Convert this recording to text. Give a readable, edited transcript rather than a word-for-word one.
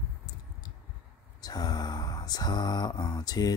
자, 제.